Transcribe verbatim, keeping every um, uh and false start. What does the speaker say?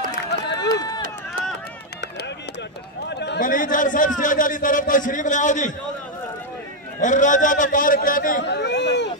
वलीद जट साहब स्टेज वाली तरफ तशरीफ ले आओ जी। राजा वकार कियानी।